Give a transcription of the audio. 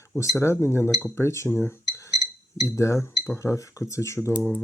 Усереднення, накопичення йде по графіку, це чудово.